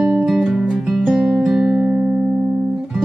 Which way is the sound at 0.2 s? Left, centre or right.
Centre.